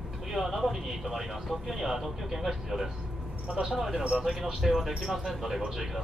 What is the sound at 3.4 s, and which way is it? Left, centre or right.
Speech, centre.